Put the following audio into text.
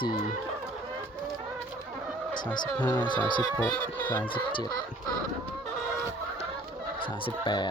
35 36 37 38.